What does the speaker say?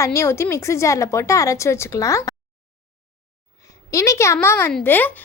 தண்ணியை ஊற்றி மிக்ஸி ஜாரில் போட்டு அரைச்சி வச்சுக்கலாம். இன்றைக்கி அம்மா வந்து